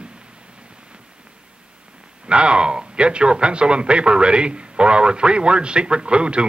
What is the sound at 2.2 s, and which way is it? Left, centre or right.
Speech, right.